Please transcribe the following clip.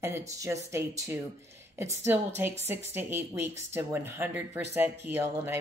And it's just day 2. It still will take 6 to 8 weeks to 100% heal, and I